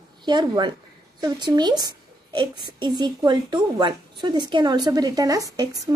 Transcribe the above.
Here 1. So which means x is equal to 1. So this can also be written as x